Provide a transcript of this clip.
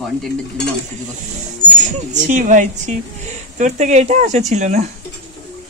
কন্টেন্টের জন্য অনেক কিছু করতে হয়। ছি ভাই ছি, তোর থেকে এটা আশা ছিল না।